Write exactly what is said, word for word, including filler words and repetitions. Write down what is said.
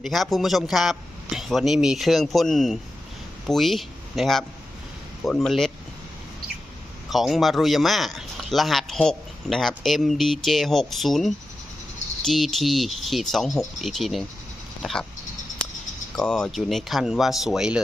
สวัสดีครับคุณผู้ชมครับ วันนี้มีเครื่องพ่น ปุ๋ยนะครับ พ่นเมล็ด ของมารุยาม่ารหัส หก นะครับ เอ็ม ดี เจ หกสิบ จี ที ขีดสองหก อีกทีหนึ่ง นะครับ ก็อยู่ในขั้นว่าสวยเลย